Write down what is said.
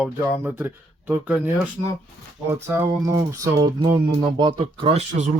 В діаметрі, то, звісно, оце воно все одно, ну, набагато краще.